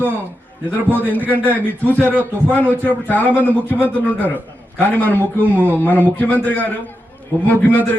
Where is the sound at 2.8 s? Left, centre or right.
Left.